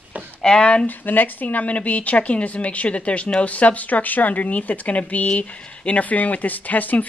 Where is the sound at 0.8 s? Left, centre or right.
Left.